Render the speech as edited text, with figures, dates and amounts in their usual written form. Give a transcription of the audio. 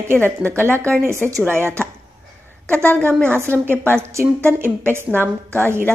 के रत्न कलाकार ने इसे चुराया था। कतारगाम में आश्रम के पास चिंतन इम्पेक्स नाम का हीरा